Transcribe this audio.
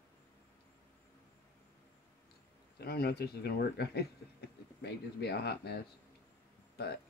I don't know if this is going to work, guys. It may just be a hot mess. But